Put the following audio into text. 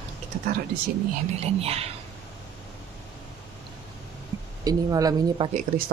Kita taruh di sini lilinnya. Ini malam ini pakai kristal.